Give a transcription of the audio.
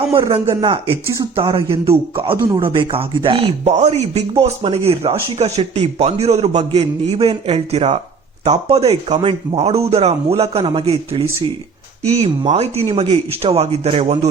ರಂಗನ್ನ ಹೆಚ್ಚಿಸುತ್ತಾರ ಎಂದು ಕಾದು ನೋಡಬೇಕಾಗಿದೆ. ಈ ಬಾರಿ ಬಿಗ್ ಬಾಸ್ ಮನೆಗೆ ರಾಶಿಕಾ ಶೆಟ್ಟಿ ಬಂದಿರೋದ್ರ ಬಗ್ಗೆ ನೀವೇನ್ ಹೇಳ್ತೀರಾ? ತಪ್ಪದೆ ಕಮೆಂಟ್ ಮಾಡುವುದರ ಮೂಲಕ ನಮಗೆ ತಿಳಿಸಿ. ಈ ಮಾಹಿತಿ ನಿಮಗೆ ಇಷ್ಟವಾಗಿದ್ದರೆ ಒಂದು